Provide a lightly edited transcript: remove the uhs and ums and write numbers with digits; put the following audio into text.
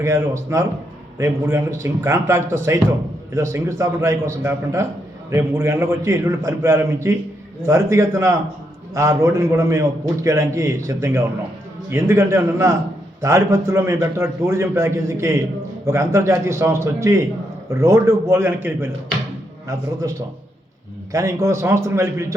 గారు వస్తున్నారు. రేపు 3 గంటలకు కాంట్రాక్టర్ సైతం ఏదో శంకుస్థాపన రాయి కోసం కాకుండా రేపు 3 గంటలకు వచ్చి ఎల్లుండి పని ప్రారంభించి త్వరితగతిన ఆ రోడ్డుని కూడా మేము పూర్తి చేయడానికి సిద్ధంగా ఉన్నాం. ఎందుకంటే నిన్న తాడిపత్రిలో మేము పెట్టిన టూరిజం ప్యాకేజీకి ఒక అంతర్జాతీయ సంస్థ వచ్చి రోడ్డు బోర్డు వెనక్కి వెళ్ళిపోయినారు. నా దురదృష్టం. కానీ ఇంకొక సంస్థను మళ్ళీ పిలిచి.